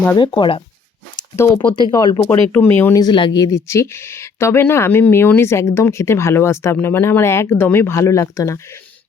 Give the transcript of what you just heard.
ভাবে করা। তো ওপর থেকে অল্প করে একটু মেয়োনিজ লাগিয়ে দিচ্ছি। তবে না, আমি মেয়োনিজ একদম খেতে ভালোবাসতাম না, মানে আমার একদমই ভালো লাগতো না।